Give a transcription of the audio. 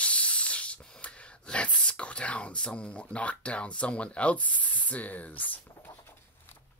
Let's go down, knock down someone else's.